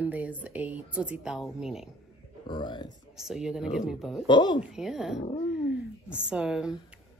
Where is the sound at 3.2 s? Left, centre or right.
Centre.